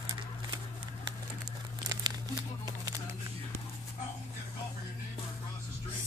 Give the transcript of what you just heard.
What's going on? I'm telling you. Oh, get a call from your neighbor across the street.